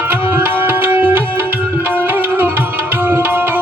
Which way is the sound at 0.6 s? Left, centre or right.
Right.